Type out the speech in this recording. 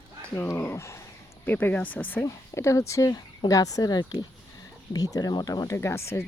তো পেঁপে গাছ আছে, এটা হচ্ছে গাছের আর কি, ভিতরে মোটামুটি গাছের।